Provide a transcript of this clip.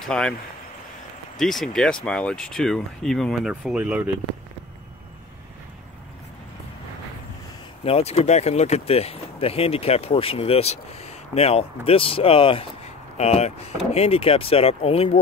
Time. Decent gas mileage too, even when they're fully loaded. Now let's go back and look at the handicap portion of this. Now this handicap setup only